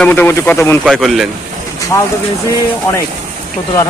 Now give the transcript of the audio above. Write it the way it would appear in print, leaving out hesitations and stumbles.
মোটামুটি কত মন ক্রয় করলেন? মাল তো কিনেছি অনেক, 17-18।